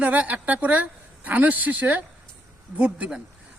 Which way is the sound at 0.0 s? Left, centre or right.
Right.